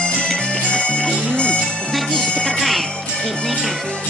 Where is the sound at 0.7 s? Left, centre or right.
Left.